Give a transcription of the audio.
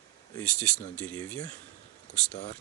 Естественно, деревья, кустарник.